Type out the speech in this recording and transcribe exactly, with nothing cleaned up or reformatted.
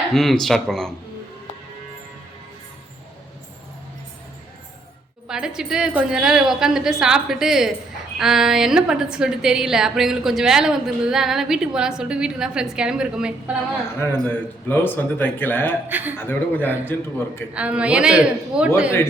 ம் ஸ்டார்ட் பண்ணலாம். படைச்சிட்டு கொஞ்ச நேரம் உக்காந்துட்டு சாப்பிட்டுட்டு ஆஹ், என்ன பண்ணுறது சொல்லிட்டு தெரியல. அப்புறம் எங்களுக்கு கொஞ்சம் வேலை வந்துருந்தது. அதனால வீட்டுக்கு போகலாம்னு சொல்லிட்டு வீட்டுக்கு தான் ஃப்ரெண்ட்ஸ் கிளம்பியிருக்கோமே. போகலாமா? ஆனால் அந்த ப்ளவுஸ் வந்து தைக்கல, அதை விட கொஞ்சம் அர்ஜென்ட் ஒர்க்கு. ஆமாம், ஏன்னா ஓட்டு. ஓட்டர்.